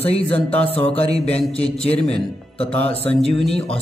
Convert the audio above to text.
वसई जनता सहकारी बँकचे चेअरमॅन तथा संजीवनी.